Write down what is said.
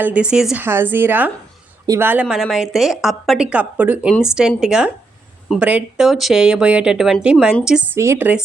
This is Hazira. ఇవాళ మనమైతే అప్పటికప్పుడు ఇన్స్టెంట్గా బ్రెడ్తో చేయబోయేటటువంటి మంచి స్వీట్.